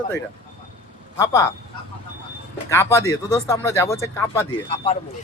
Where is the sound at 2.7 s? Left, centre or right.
Centre.